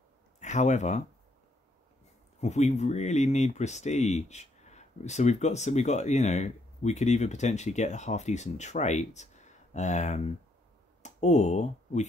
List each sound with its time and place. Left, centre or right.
0.4 s speech: left
2.4 s speech: left